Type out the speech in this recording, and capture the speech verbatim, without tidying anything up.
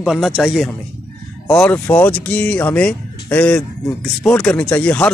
बनना चाहिए हमें और फ़ौज की हमें सपोर्ट करनी चाहिए हर।